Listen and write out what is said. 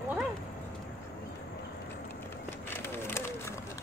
What?